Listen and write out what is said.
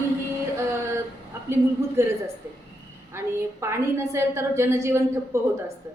ही आपली मूलभूत गरज असते आणि पाणी नसेल तर जनजीवन ठप्प होत असतं.